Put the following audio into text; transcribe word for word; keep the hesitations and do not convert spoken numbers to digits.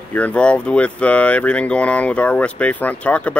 You're involved with uh, everything going on with Our West Bayfront. Talk about